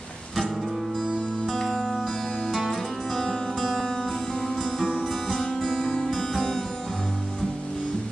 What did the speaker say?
(no speech)